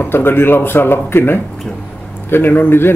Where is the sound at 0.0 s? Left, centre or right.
Left.